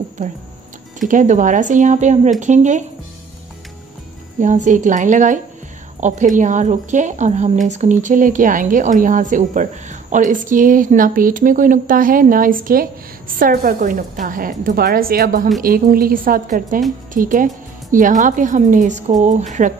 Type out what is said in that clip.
ऊपर, ठीक है। दोबारा से यहाँ पे हम रखेंगे, यहाँ से एक लाइन लगाई और फिर यहाँ रुक के और हमने इसको नीचे लेके आएंगे और यहाँ से ऊपर। और इसके ना पेट में कोई नुक्ता है ना इसके सर पर कोई नुक्ता है। दोबारा से अब हम एक उंगली के साथ करते हैं, ठीक है। यहाँ पे हमने इसको रख।